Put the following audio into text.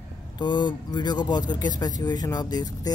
तो वीडियो को पॉज करके स्पेसिफिकेशन आप देख सकते हैं।